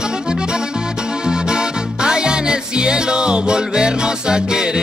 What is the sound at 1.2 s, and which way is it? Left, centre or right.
Music, centre.